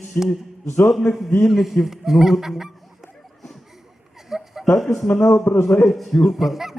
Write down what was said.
Жодних віників, нудно. Також мене ображає Чупа.